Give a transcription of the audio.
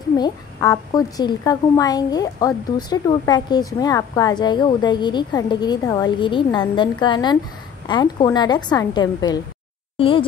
में आपको चिल्का घुमाएंगे और दूसरे टूर पैकेज में आपको आ जाएगा Udayagiri, Khandagiri, Dhaulagiri, Nandankanan and Konark sun temple. लिए।